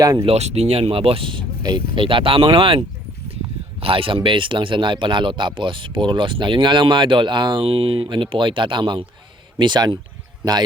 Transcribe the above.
Yan, lost din yan mga boss. Kay Tata Amang naman. Isang beses lang sa naipanalo tapos puro loss na. Yun nga lang mga idol, ang ano po kay Tata Amang, minsan na.